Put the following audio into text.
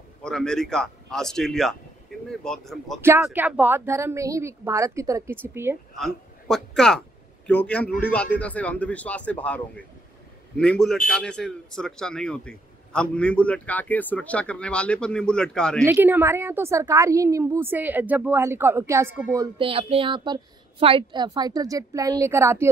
और America, Australia, इनमें बौद्ध धर्म बहुत क्या बौद्ध धर्म में ही भी भारत की तरक्की छिपी है? हाँ, पक्का, क्योंकि हम रूढ़िवादिता से, अंधविश्वास से बाहर होंगे। नींबू लटकाने से सुरक्षा नहीं होती, हम नींबू लटका के सुरक्षा करने वाले पर नींबू लटका रहे हैं। लेकिन हमारे यहाँ तो सरकार ही नींबू से, जब वो हेलीकॉप्टर क्या उसको बोलते हैं, अपने यहाँ पर fighter jet plane लेकर आती है।